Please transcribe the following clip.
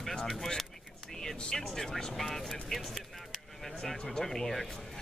Best McQuaid, we can see an instant response, an instant knockout on that Seismitoad EX.